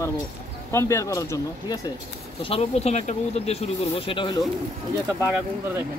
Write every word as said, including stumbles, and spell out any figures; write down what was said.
পারবো কম্পেয়ার করার জন্য, ঠিক আছে? তো সর্বপ্রথম একটা কবুতর দিয়ে শুরু করবো, সেটা হলো এই যে একটা বাঘা কবুতর দেখেন।